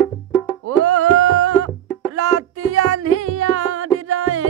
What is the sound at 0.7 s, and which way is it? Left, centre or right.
Music, right.